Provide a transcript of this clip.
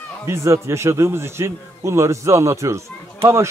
Bizzat yaşadığımız için bunları size anlatıyoruz. Ama